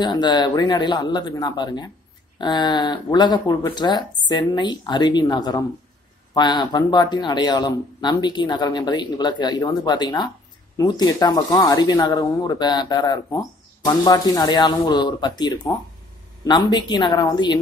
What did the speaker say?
அந்த உரைநடையில் அல்லது வினா பாருங்க. உலக புகழ்பெற்ற சென்னை அருவி நகரம், பண்பாட்டின் அடையாளம், நம்பிக்கை நகரம் என்பதை விளக்கு. இது வந்து பார்த்தீங்கன்னா 108ஆம் பக்கம் அருவி நகரமும் ஒரு பேரா இருக்கும், பண்பாட்டின் அடையாளமும் ஒரு பத்தி இருக்கும். நம்பிக்கை நகரம் வந்து.